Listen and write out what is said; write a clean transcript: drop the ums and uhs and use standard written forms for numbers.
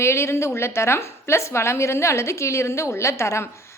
மேலிருந்து உள்ள தரம் ப்ளஸ் வலமிருந்து அல்லது கீழிருந்து உள்ள தரம்.